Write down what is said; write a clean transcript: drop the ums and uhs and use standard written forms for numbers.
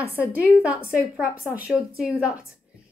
I do that, so perhaps I should do that.